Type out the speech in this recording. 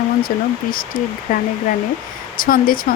কেমন যেন বৃষ্টির ঘ্রাণে ঘ্রাণে ছন্দে।